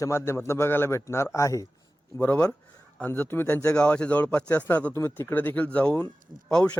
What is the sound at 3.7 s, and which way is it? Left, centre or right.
A man's voice, centre.